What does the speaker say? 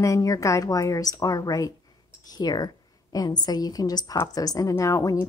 And then your guide wires are right here. And so you can just pop those in and out. When you